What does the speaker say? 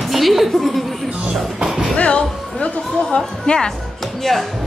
Niet doen. Lil, je wilt toch vloggen? Ja. Ja.